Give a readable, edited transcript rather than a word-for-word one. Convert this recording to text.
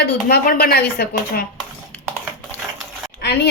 દૂધમાં પણ બનાવી શકો છો. આની.